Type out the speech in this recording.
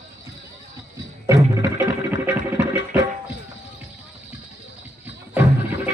(no speech)